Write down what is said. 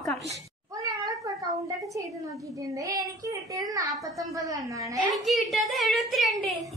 അപ്പോൾ ഞങ്ങൾ കൗണ്ടൊക്കെ ചെയ്ത് നോക്കിയിട്ടുണ്ട്. എനിക്ക് കിട്ടിയത് 49 എണ്ണാണ്. എനിക്ക് കിട്ടിയത് 72.